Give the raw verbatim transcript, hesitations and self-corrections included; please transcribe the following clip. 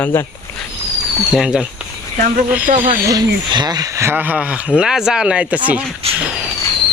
যান যান যান। হ্যাঁ হ্যাঁ হ্যাঁ হ্যাঁ, না যান, আইতাছি।